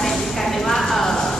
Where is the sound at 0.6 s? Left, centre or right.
Centre.